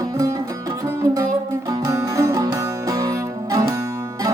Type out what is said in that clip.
(no speech)